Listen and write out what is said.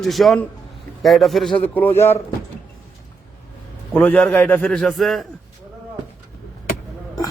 গাড়িটা ফ্রেশ আছে, closure closure গাড়িটা ফ্রেশ আছে।